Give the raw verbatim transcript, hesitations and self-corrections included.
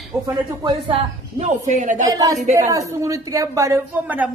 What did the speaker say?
O fana tɛ ko ye sa, ne y'o fɛn yɛrɛ da. E la e la sunkuru tigɛ bannen fo madame.